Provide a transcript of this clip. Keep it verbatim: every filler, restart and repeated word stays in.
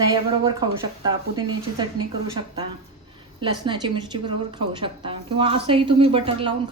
दह्याबरोबर खाऊ शकता, पुदिन्याची चटणी करू शकता, लसणाची मिरची बरोबर खाऊ शकता किंवा असंही तुम्ही बटर लावून.